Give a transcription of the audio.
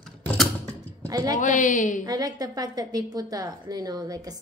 I like the fact that they put a, like a